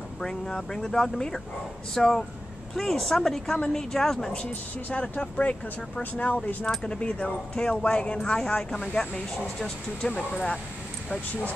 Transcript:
Bring the dog to meet her. So please, somebody come and meet Jasmine. She's had a tough break because her personality is not going to be the tail wagging, hi, hi, come and get me. She's just too timid for that. But she's